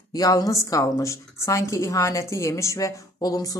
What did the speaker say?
Yalnız kalmış, sanki ihaneti yemiş ve olumsuz.